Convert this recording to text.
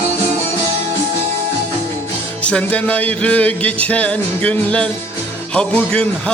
Senden ayrı geçen günler ha bugün ha.